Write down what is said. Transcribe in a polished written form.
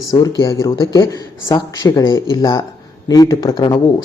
ಸೋರಿಕೆಯಾಗಿರುವುದಕ್ಕೆ ಸಾಕ್ಷ್ಯಗಳೇ ಇಲ್ಲ. ನೀಟ್ ಪ್ರಕರಣವು.